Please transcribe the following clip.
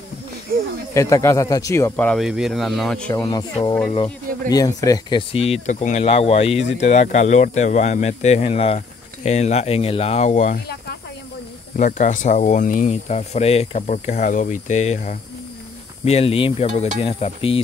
Esta casa está chiva para vivir en la noche uno solo, bien fresquecito con el agua ahí. Si te da calor te metes en el agua. Y la casa bien bonita. La casa bonita, fresca porque es adobe y teja. Bien limpia porque tiene hasta piso.